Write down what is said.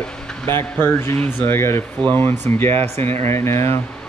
Back purging, so I got it flowing some gas in it right now.